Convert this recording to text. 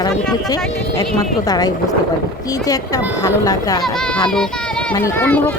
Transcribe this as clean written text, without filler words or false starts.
উঠেছে একমাত্র তারাই বুঝতে পারবে কি যে একটা ভালো লাগা আর ভালো মানে অন্যরকম।